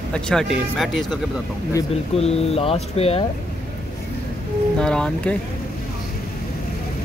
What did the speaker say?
अच्छा टेस्ट। मैं टेस्ट करके बताता हूँ। ये बिल्कुल लास्ट पे है नारान के।